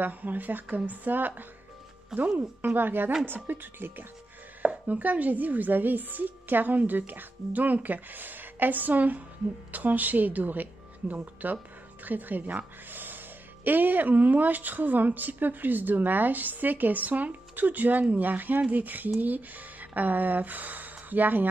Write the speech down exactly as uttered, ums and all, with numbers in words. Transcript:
On va faire comme ça. Donc, on va regarder un petit peu toutes les cartes. Donc, comme j'ai dit, vous avez ici quarante-deux cartes. Donc, elles sont tranchées et dorées. Donc, top. Très, très bien. Et moi, je trouve un petit peu plus dommage, c'est qu'elles sont toutes jaunes. Il n'y a rien d'écrit. Euh, pff, il n'y a rien.